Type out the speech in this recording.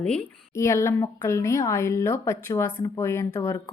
ఈ అల్లం ముక్కల్ని ఆయిల్లో పచ్చివాసన పోయేంత వరకు.